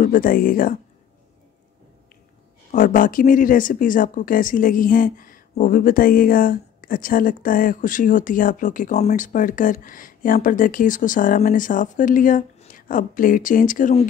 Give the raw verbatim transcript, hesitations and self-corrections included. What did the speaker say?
बताइएगा। और बाकी मेरी रेसिपीज़ आपको कैसी लगी हैं वो भी बताइएगा। अच्छा लगता है, खुशी होती है आप लोग के कमेंट्स पढ़कर। यहाँ पर देखिए इसको सारा मैंने साफ़ कर लिया। अब प्लेट चेंज करूँगी।